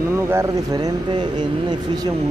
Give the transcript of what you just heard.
En un lugar diferente, en un edificio.